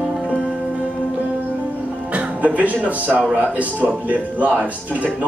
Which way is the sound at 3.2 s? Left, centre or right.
Right.